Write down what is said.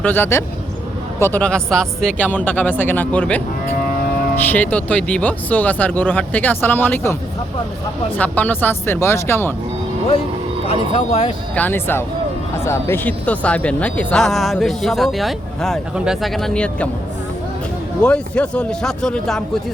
জাতের কত টাকা চাচ্ছে, কেমন টাকা বেচা কেনা করবে সেই তথ্যই দিব চৌগাছার গরুহাট থেকে। আসসালামু আলাইকুম। 56 চাচ্ছেন, বয়স কেমন? ওই কানিসাও বয়স। কানি চাও। আচ্ছা, বেশি তো চাইবেন নাকি? হ্যাঁ, বেশি চাবো। চাতে হয়। হ্যাঁ। এখন বেচা কেনার নিয়ত কেমন? ওই 46 47 দাম করছি।